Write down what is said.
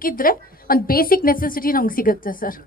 ಸಿಕ್ಕಿದ್ರೆ ಒಂದು basic necessity ನಮ್ಗೆ ಸಿಗುತ್ತೆ ಸರ್.